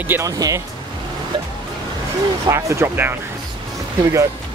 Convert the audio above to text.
Get on here. I have to drop down. Here we go.